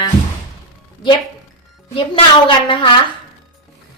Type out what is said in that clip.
เย็บเนากันนะคะ